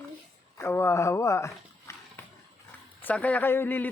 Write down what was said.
Kawawa. Saan kaya kayo?